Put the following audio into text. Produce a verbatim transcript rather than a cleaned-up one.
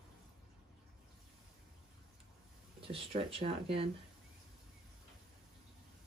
Just stretch out again.